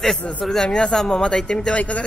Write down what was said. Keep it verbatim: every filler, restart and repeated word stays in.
です。それでは皆さんもまた行ってみてはいかがで